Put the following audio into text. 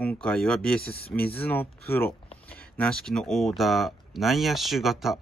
今回は BSS ミズノプロ軟式のオーダー内野手型。